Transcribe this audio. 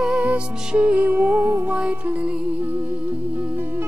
She wore white lilies.